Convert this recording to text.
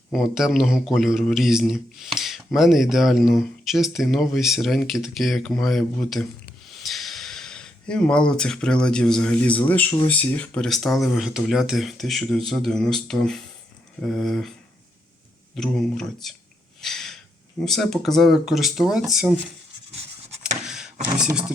О, темного кольору різні. У мене ідеально чистий, новий, сіренький, такий, як має бути. І мало цих приладів взагалі залишилось, їх перестали виготовляти в 1992 році. Ну, все, показав, як користуватися. З усіх.